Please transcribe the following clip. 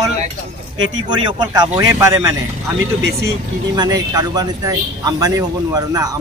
অকল খেতি কৰি অকল খাবহে পাৰে মানে। আমিতো বেছি কিনি মানে কাৰোবাৰ নিচিনা আম্বানী হ'ব নোৱাৰোঁ না।